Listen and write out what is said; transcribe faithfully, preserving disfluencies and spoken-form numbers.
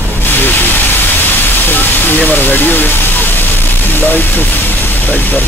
ये जी, तो ये हमारा रेडी हो गया। लाइक सब्सक्राइब कर।